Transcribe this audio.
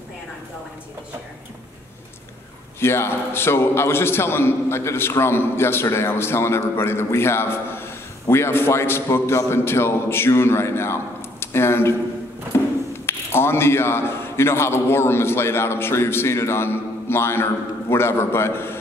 Plan on going to this year? Yeah, so I was just telling, I did a scrum yesterday. I was telling everybody that we have fights booked up until June right now. And on the, you know how the war room is laid out. I'm sure you've seen it online or whatever, but